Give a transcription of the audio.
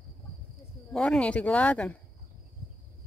Borni, si gladan?